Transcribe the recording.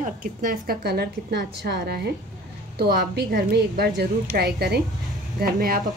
और कितना इसका कलर कितना अच्छा आ रहा है। तो आप भी घर में एक बार ज़रूर ट्राई करें। घर में आप।